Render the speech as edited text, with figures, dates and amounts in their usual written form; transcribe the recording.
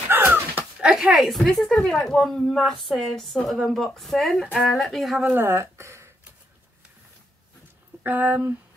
Okay, so this is going to be like one massive sort of unboxing. Let me have a look.